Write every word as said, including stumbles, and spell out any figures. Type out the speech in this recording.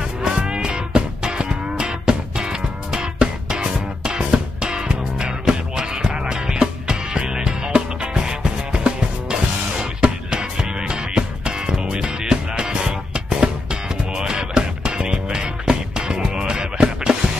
Whatever happened to Lee Van Cleef? Whatever happened to Lee?